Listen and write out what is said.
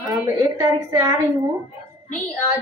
मैं 1 तारीख से आ रही हूँ। नहीं।